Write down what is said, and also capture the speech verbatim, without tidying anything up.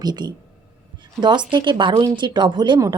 দশ থেকে বারো ইঞ্চি টব হলে মোটা।